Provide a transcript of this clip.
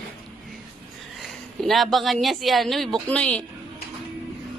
Inaabangan niya si ano, Buknoy.